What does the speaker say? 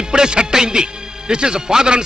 ఇప్పుడే సెట్ అయింది. This is father and.